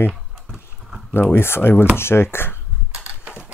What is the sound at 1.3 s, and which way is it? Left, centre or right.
Speech, left.